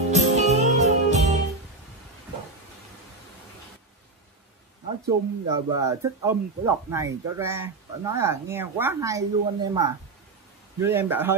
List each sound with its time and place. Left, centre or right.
0.1 s music: centre
5.0 s a man's voice: centre